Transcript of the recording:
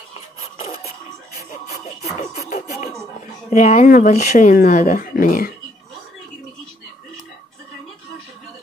Реально большие надо мне.